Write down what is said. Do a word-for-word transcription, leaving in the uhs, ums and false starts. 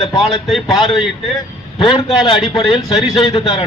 பாலத்தை பார்வையிட்டு போர்க்கால அடிப்படையில் சரி செய்து தர.